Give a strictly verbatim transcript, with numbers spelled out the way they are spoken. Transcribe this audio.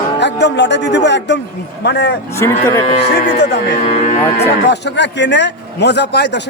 একদম লটে দিয়ে দিব, একদম মানে সীমিত রেটে। সীমিত দামে। আচ্ছা। দর্শকরা কেনে মজা পায় দর্শক।